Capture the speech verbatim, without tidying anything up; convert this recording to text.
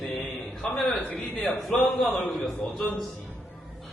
카메라를 들이대야 불안한 얼굴이었어. 어쩐지.